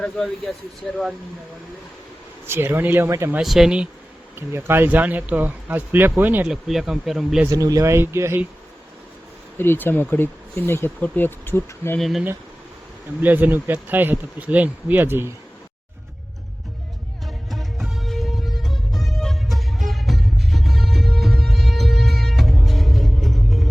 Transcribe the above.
આવી ગયા છે શેરવાની લેવા માટે માસિયાની, કેમ કે કાલ જાન હે તો આજ ફુલેક હોય ને, એટલે ફુલેકામાં પહેરવાનું બ્લેઝર એવું લેવા આવી ગયો છે. રિક્ષામાં ઘડીક કરી નાખીએ ફોટો એક છૂટ નાના નાના, બ્લેઝરનું પેક થાય છે તો પછી લઈને વ્યા જઈએ.